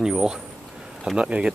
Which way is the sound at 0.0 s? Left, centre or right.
Centre.